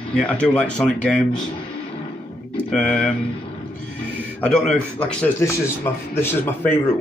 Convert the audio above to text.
Yeah, I do like Sonic games. I don't know if, like I said, this is my favourite.